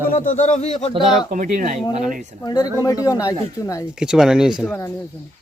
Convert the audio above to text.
কোনো তদারকি তদারক কমিটি নাই, বানানো হয়েছে না। মনিটরিং কমিটিও নাই, কিছু নাই। কিছু বানানি হয়েছে না। বানানি হয়েছে না।